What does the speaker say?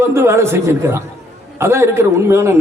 வந்து வேலை செஞ்சிருக்கிறான். அதான் இருக்கிற உண்மையான.